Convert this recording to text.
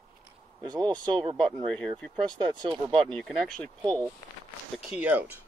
There's a little silver button right here. If you press that silver button, you can actually pull the key out.